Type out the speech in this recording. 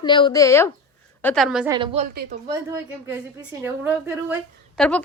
ને એવું દે એમ. અત્યારમાં જઈને બોલતી તો બંધ હોય, કેમ કે હજી પીસીને એવું ન કર્યું હોય. તાર પપ્પા.